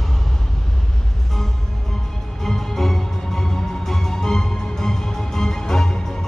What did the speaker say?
(no speech)